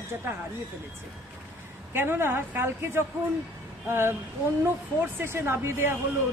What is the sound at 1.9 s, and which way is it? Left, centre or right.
A man's voice, right.